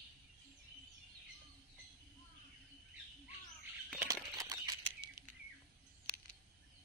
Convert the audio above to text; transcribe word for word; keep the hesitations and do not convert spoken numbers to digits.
(no speech)